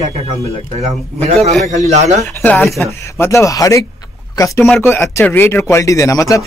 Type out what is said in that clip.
क्या क्या काम में लगता है। मेरा काम है खाली लाना, बेचना। मतलब हर एक कस्टमर को अच्छा रेट और क्वालिटी देना। मतलब।